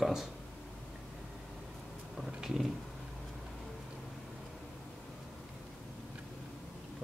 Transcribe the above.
Paso. Por aquí.